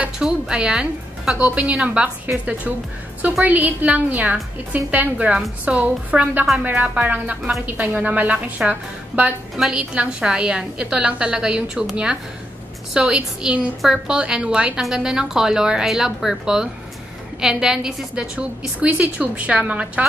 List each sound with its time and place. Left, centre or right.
0.2 s a woman's voice: centre